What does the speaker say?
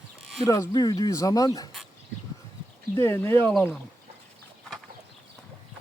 Biraz büyüdüğü zaman değneği alalım.